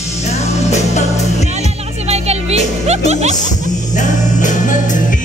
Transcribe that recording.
Naalala ko si Michael V.